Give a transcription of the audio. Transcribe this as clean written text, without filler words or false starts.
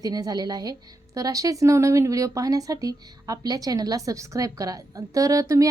झालेला आहे. तर असेच नवनवीन व्हिडिओ पाहण्यासाठी आपल्या चॅनलला सबस्क्राईब करा. तर तुम्ही.